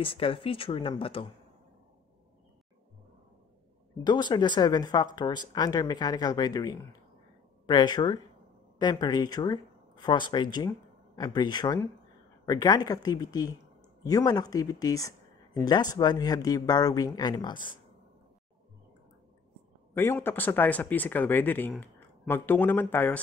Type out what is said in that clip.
Physical feature ng bato. Those are the 7 factors under mechanical weathering: pressure, temperature, frost wedging, abrasion, organic activity, human activities, and last one, we have the burrowing animals. Ngayong tapos na tayo sa physical weathering, magtungo naman tayo.